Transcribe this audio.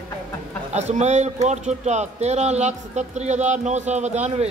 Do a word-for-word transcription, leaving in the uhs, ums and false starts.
اسماعیل کوٹ چھٹا तेरह लाख सतहत्तर हजार नौ सौ बयानवे।